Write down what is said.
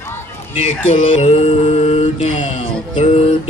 Nicola, third down, third.